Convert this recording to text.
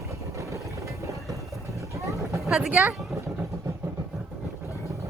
Hadi gel.